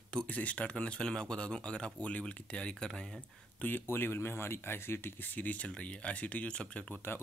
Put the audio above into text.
तो इसे स्टार्ट करने से पहले मैं आपको बता दूं, अगर आप ओ लेवल की तैयारी कर रहे हैं तो ये ओ लेवल में हमारी आईसीटी की सीरीज़ चल रही है। आईसीटी जो सब्जेक्ट होता है।